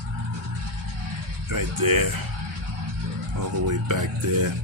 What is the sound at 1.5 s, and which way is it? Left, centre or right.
Speech, right.